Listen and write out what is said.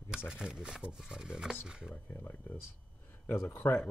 I guess I can't get it focused like that. Let's see if I can like this. There's a crack.